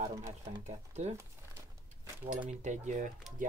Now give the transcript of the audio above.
372, valamint egy.